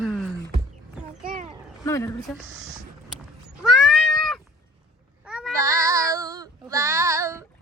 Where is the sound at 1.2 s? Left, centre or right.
Right.